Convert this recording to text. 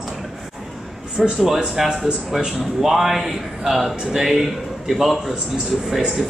First of all, let's ask this question: why today developers need to face